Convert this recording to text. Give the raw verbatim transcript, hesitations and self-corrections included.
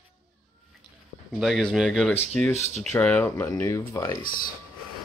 That gives me a good excuse to try out my new vise.